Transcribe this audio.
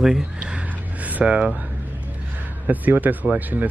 So let's see what their selection is.